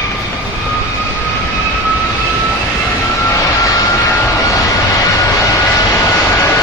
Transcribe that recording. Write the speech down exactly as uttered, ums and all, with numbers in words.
(no speech)